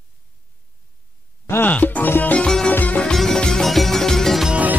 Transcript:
Ha.